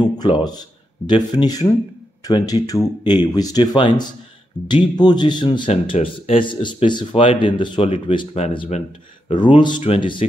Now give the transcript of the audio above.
Clause, definition 22A, which defines deposition centers as specified in the Solid Waste Management Rules 26.